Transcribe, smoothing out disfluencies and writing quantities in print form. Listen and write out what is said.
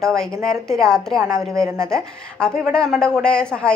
വൈകുന്നേരത്ത് രാത്രിയാണ് അവർ വരുന്നത്. അപ്പോൾ ഇവിടെ നമ്മുടെ കൂടെ.